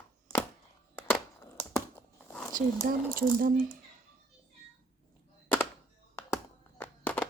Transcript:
చూద్దాం చూద్దాం.